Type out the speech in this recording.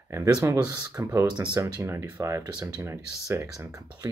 And this one was composed in 1795 to 1796 and